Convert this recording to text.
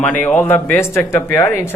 মানে all the best একটা pair.